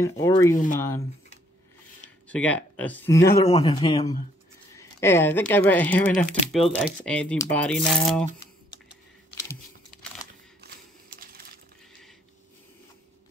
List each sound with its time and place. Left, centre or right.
0.0 s speech: centre
2.2 s speech: centre
3.3 s speech: centre
11.1 s crumpling: right